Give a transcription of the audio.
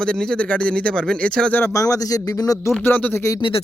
আমাদের নিজেদের গাড়িতে নিতে পারবেন। এছাড়া যারা বাংলাদেশের বিভিন্ন দূর দূরান্ত থেকে ইট নিতে